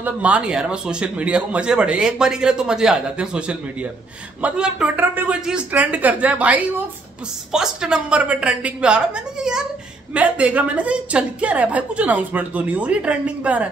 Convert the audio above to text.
मतलब मान यार मैं सोशल मीडिया को मजे बड़े, एक बार के लिए तो मजे आ जाते हैं सोशल मीडिया पे। मतलब ट्विटर पे कोई चीज ट्रेंड कर जाए भाई, वो फर्स्ट नंबर पे ट्रेंडिंग पे आ रहा है। मैंने कहा यार, मैं देखा, मैंने कहा चल क्या रहा है भाई, कुछ अनाउंसमेंट तो नहीं हो रही, ट्रेंडिंग पे आ रहा है।